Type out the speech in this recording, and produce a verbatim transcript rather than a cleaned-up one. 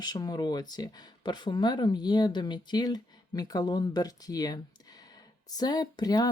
Році. Парфумером є Домітіль Мікалон Бертьє. Це пряник.